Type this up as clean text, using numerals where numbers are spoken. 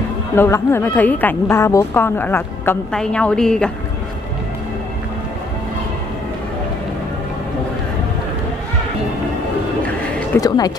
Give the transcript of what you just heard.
Lâu lắm rồi mới thấy cảnh ba bố con gọi là cầm tay nhau đi cả. Cái chỗ này.